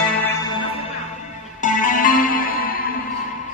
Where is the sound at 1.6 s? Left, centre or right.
Left.